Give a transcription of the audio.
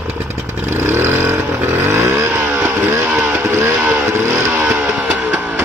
(no speech)